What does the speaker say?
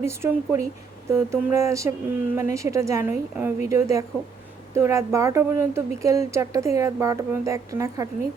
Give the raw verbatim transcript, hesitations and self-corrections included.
পরিশ্রম করি, তো তোমরা সে মানে সেটা জানোই, ভিডিও দেখো। তো রাত বারোটা পর্যন্ত, বিকেল চারটা থেকে রাত বারোটা পর্যন্ত একটানা খাটুনি।